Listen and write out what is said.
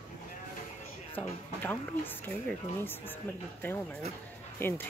So don't be scared when you see somebody filming in